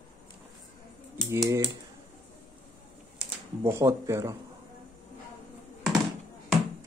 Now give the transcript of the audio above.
ये बहुत प्यारा।